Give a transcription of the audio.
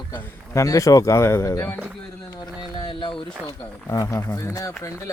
രണ്ട് ഷോക്ക്. അതെ അതെ അതെ. വണ്ടിക്ക് വരുന്നതെന്ന് പറഞ്ഞു കഴിഞ്ഞാൽ എല്ലാം ഒരു ഷോക്കാണ്. ആ ഹാ ഹാ. ഇതിന് ഫ്രണ്ടിൽ.